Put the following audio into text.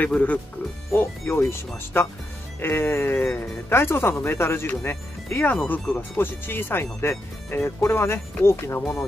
ブルフックを用意しました。ダイソーさんのメタルジグね、リアのフックが少し小さいので、これはね、大きなもの。